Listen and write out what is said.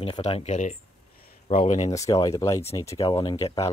Even if I don't get it rolling in the sky, the blades need to go on and get